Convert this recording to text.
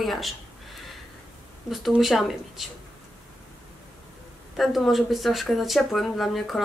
Voyager. Po prostu musiałam je mieć. Ten tu może być troszkę za ciepłym dla mnie kolorem.